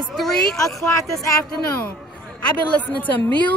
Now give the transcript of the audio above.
It's 3 o'clock this afternoon. I've been listening to music.